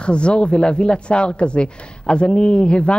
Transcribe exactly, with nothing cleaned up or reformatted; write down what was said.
לחזור ולהביא לה צער כזה. אז אני הבנתי.